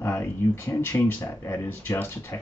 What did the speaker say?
You can change that. That is just a